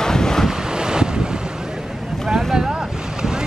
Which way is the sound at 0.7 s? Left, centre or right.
Right.